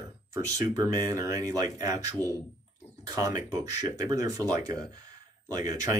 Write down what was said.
For Superman or any like actual comic book shit. They were there for like a Chinese.